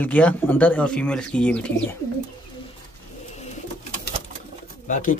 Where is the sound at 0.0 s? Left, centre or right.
Centre.